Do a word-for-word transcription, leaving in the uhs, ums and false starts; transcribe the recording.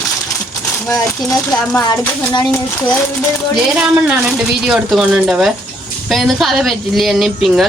உங்க சின்ன வயசுல அம்மா அடுக்க சொன்னா நீங்க சுதர் விட்டு போடுவீங்க. ஜெயராமன் நான் ரெண்டு வீடியோ எடுத்து கொண்டுண்டவ இப்போ இந்த கதை பற்றி இல்லையா நிப்பீங்க.